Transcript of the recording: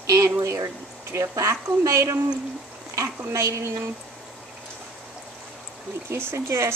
And we are drip acclimating them like you suggest.